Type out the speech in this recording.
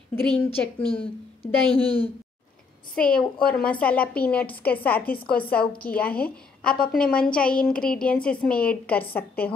Green चटनी, दही, save और मसाला peanuts के साथ इसको सर्व किया है। आप अपने मनचाही इंग्रेडिएंट्स इसमें ऐड कर सकते हो।